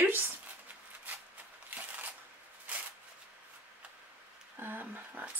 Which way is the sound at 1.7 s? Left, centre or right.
Right.